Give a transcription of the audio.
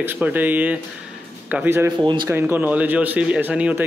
Expert है ये, काफ़ी सारे फ़ोन्स का इनको नॉलेज है। और सिर्फ ऐसा नहीं होता।